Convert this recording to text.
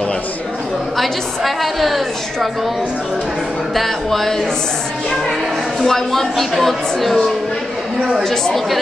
Or less? I had a struggle that was, do I want people to just look at